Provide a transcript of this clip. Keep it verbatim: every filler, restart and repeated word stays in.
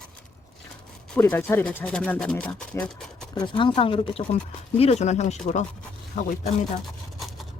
뿌리를 자리를 잘 잡는답니다. 예. 그래서 항상 이렇게 조금 밀어주는 형식으로 하고 있답니다.